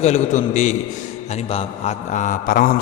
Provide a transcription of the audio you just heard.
కలుగుతుంది అని పరమహంస.